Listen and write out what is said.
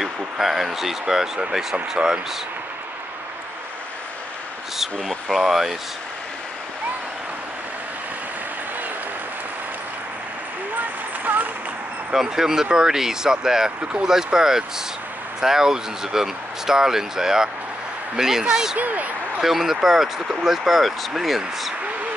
Beautiful patterns, these birds, don't they, sometimes? Like a swarm of flies. Go and film the birdies up there. Look at all those birds. Thousands of them. Starlings they are. Millions. What are you doing? Filming the birds. Look at all those birds. Millions.